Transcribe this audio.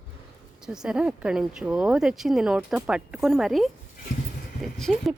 చూసారా, ఎక్కడి నుంచో తెచ్చింది, నోటితో పట్టుకొని మరీ తెచ్చి.